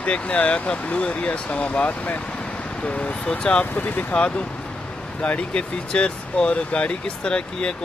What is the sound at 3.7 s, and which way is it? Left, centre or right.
Speech, left.